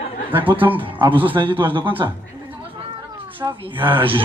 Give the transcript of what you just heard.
Tak potom, alebo zostanete tu až do konca? Čo vy? Ježiš.